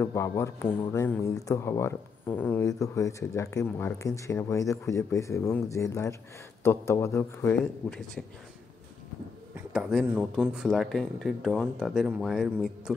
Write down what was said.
বাবার পুনরায় মিলিত হয়েছে, যাকে মার্কিন সেনাবাহিনীতে খুঁজে পেয়েছে এবং জেলার তত্ত্বাবধায়ক হয়ে উঠেছে। তাদের নতুন ফ্ল্যাটে ডন তাদের মায়ের মৃত্যুর।